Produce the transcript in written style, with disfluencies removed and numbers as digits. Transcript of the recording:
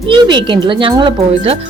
ഈ വീക്കെൻഡിൽ ഞങ്ങൾ പോയത്